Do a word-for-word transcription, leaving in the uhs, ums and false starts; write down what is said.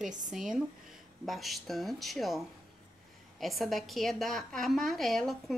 Crescendo bastante, ó. Essa daqui é da amarela com